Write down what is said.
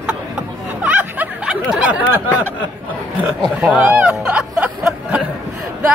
Oh.